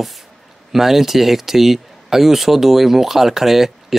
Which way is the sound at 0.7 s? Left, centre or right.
Centre.